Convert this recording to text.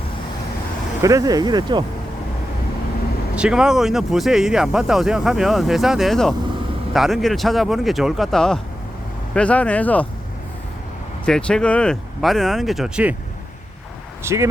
그래서 얘기를 했죠. 지금 하고 있는 부서의 일이 안 맞다고 생각하면 회사 내에서 다른 길을 찾아보는 게 좋을 것 같다. 회사 내에서 대책을 마련하는 게 좋지. 지금.